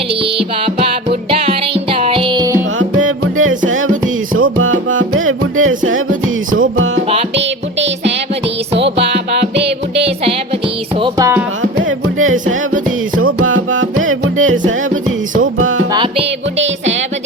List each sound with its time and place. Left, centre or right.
0.2 s music: right
2.7 s music: right
11.0 s speech: centre
11.8 s music: right
15.9 s music: centre